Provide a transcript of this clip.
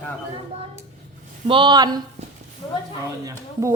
บอล